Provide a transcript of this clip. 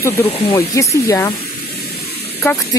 Друг мой, если я, как ты,